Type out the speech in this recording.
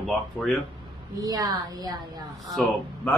Block for you. Yeah. So